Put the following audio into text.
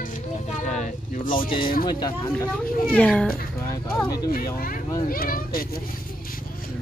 Nhiều lâu chơi mới cho hẳn được. Dạ. Rồi mấy chú nhiều nó tết.